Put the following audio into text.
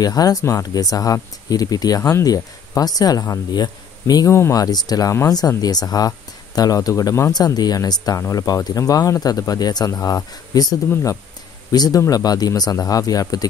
හරස් මාර්ගය සහ හිරිපිටිය හන්දිය, පස්යාල හන්දිය, මීගම මාරිස්ටලා මංසන්ධිය සහ තලවතුගොඩ මංසන්ධිය යන ස්ථානවල පවතින වාහන තදබදය සඳහා විසඳුම් ලබා දීම සඳහා ව්‍යාපෘති.